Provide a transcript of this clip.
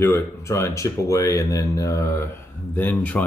Do it. Try and chip away and then try.